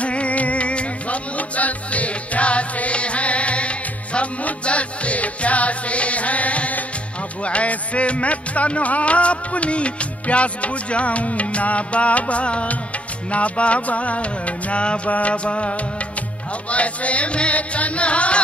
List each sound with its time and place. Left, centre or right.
0.0 s music: left